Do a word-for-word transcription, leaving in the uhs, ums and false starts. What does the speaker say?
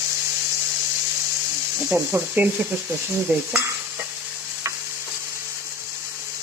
त्याला थोडं तेल सुटूस तर शिजू द्यायचं.